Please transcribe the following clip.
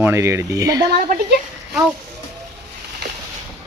પાણી રેડી દઈએ. બધા મારા પટી ગયા. આવો.